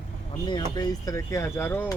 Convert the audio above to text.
हमने यहाँ पे इस तरह के हजारों।